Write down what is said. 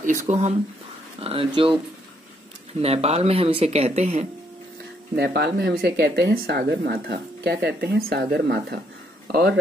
इसको हम जो नेपाल में हम इसे कहते हैं, नेपाल में हम इसे कहते हैं सगरमाथा। क्या कहते हैं? सगरमाथा। और